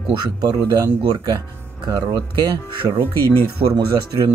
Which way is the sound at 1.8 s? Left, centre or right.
Right.